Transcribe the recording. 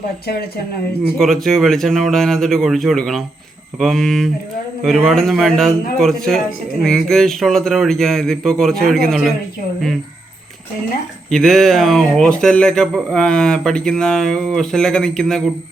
പച്ച വെളിച്ചെണ്ണ ഒഴിച്ച് കുറച്ച് വെളിച്ചെണ്ണ കൂടെ അതിനകത്തോട്ട് ഒഴിച്ചു കൊടുക്കണം. അപ്പം ഒരുപാടൊന്നും വേണ്ട, കുറച്ച് നിങ്ങൾക്ക് ഇഷ്ടമുള്ളത്ര ഒഴിക്കാം. ഇതിപ്പോൾ കുറച്ച് ഒഴിക്കുന്നുള്ളൂ. ഒഴിക്കുള്ളൂ. പിന്നെ ഇത് ഹോസ്റ്റലിലൊക്കെ പഠിക്കുന്ന, ഹോസ്റ്റലിലൊക്കെ നിൽക്കുന്ന.